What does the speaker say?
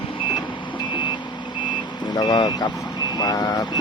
นี่เราก็กลับมา